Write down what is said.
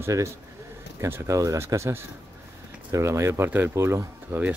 Seres que han sacado de las casas, pero la mayor parte del pueblo todavía.